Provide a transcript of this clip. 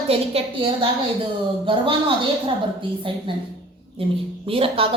ತಲೆ ಕೆಟ್ಟು ಏರಿದಾಗ ಇದು ಗರ್ವನೂ ಅದೇ ಥರ ಬರುತ್ತೆ ಈ ಸೈಟ್ನಲ್ಲಿ. ನಿಮಗೆ ಮೀರಕ್ಕಾಗಲ್ಲ.